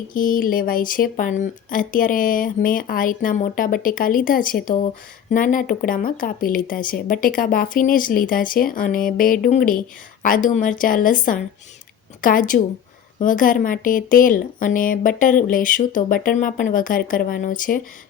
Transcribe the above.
લેવાય છે, પણ અત્યારે મેં આ રીતના મોટા બટેકા લીધા છે તો નાના ટુકડામાં કાપી લીધા છે. બટેકા બાફીને જ લીધા છે અને 2 ડુંગળી, આદુ મરચાં, લસણ, કાજુ, વઘાર માટે તેલ અને બટર લેશું તો બટરમાં પણ વઘાર કરવાનો છે.